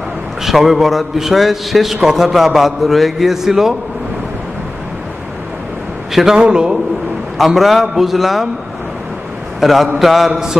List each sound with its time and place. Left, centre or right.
0.4 s a man's voice: centre
6.3 s a man's voice: centre
7.3 s a man's voice: centre
9.6 s a man's voice: centre